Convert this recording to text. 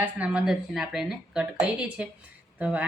ગ્લાસના મદદથી આપણે એને કટ કરી છે. તો હવે.